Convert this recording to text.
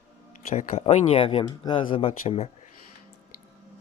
Czekaj, oj, nie wiem, zaraz zobaczymy.